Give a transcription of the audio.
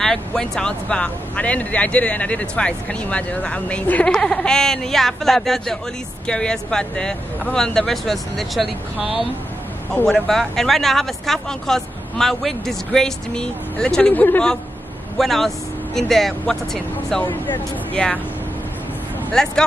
I went out, but at the end of the day, I did it, and I did it twice. Can you imagine? It was amazing. And yeah, I feel like that's the only scariest part there. Apart from the rest was literally calm or whatever. And right now I have a scarf on because my wig disgraced me. I literally whipped off when I was in the water tin. So yeah, let's go.